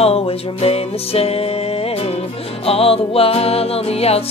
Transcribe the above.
Always remain the same. All the while on the outside.